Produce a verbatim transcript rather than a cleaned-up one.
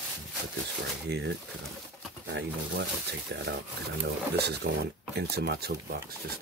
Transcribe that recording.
Let me put this right here, 'cause I'm, now you know what? I'll take that out, 'cause I know this is going into my tote box just.